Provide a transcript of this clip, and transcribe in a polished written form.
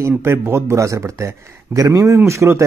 इन पर बहुत बुरा असर पड़ता है। गर्मी में भी मुश्किल होता है।